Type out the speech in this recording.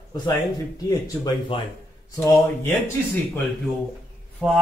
Sine 50 h by 5. So h is equal to 5.